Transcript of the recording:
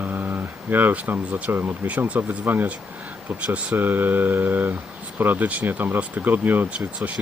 Ja już tam zacząłem od miesiąca wydzwaniać poprzez sporadycznie tam raz w tygodniu, czy coś.